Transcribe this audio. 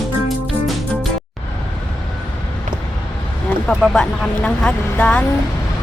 Yan, pababa na kami ng hagdan.